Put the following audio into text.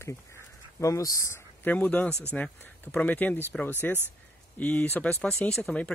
Vamos ter mudanças, né? Tô prometendo isso pra vocês. E só peço paciência também pra